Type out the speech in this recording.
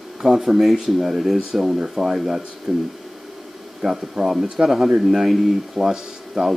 Confirmation that it is cylinder 5 that's got the problem. It's got 190 plus thousand.